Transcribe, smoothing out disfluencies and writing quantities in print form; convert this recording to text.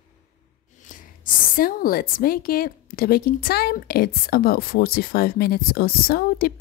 So let's bake it. The baking time, it's about 45 minutes or so.